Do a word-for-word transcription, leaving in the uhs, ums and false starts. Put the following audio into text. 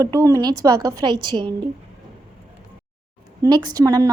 Two minutes బాగా fry చేయండి. Next మనం.